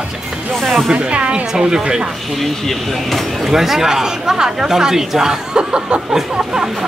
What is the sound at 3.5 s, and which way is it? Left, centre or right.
Speech, centre.